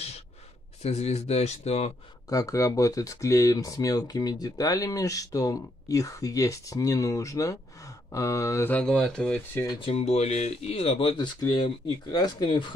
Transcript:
Со звездой, что как работать с клеем с мелкими деталями, что их есть не нужно, заглатывать тем более, и работать с клеем и красками в